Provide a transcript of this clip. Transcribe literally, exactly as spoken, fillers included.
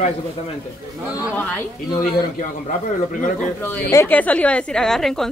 Supuestamente. No, no hay. Y no dijeron que iban a comprar, pero lo primero que... Es que eso le iba a decir, agarren con.